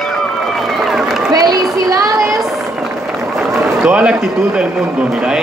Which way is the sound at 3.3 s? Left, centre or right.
Centre.